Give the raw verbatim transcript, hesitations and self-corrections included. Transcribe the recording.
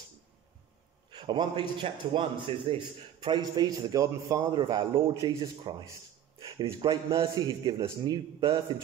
And First Peter chapter one says this, "Praise be to the God and Father of our Lord Jesus Christ. In his great mercy, he's given us new birth into